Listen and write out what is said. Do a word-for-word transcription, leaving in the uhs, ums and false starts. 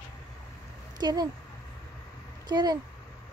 Get in. Get in.